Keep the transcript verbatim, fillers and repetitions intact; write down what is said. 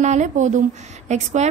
போதும். X square.